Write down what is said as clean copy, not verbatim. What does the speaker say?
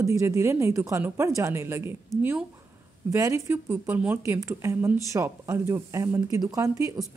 धीरे धीरे नई दुकानों पर जाने लगे। New very few people more came to Ahmad shop. और जो अहमद की दुकान थी उस।